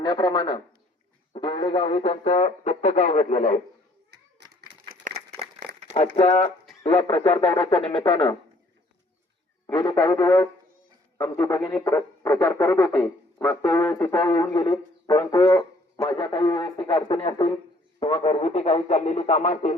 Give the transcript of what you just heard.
म्हणण्याप्रमाणे देवळे गाव हे त्यांचं दत्तक गाव घेतलेलं आहे. आजच्या या प्रचार दौऱ्याच्या निमित्तानं गेले काही दिवस आमची भगिनी प्रचार करत होती. मागच्या वेळेस तिथं येऊन गेली, परंतु माझ्या काही वैयक्तिक अडचणी असतील किंवा घरगुती काही चाललेली कामं असतील.